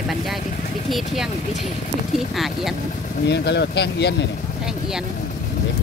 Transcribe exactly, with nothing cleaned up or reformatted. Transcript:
บรรยายวิธีเที่ยงวิธีวิธีหาเอียน นี่เขาเรียกว่าแท่งเอียนเลยเนี่ย แท่งเอียน เด็ก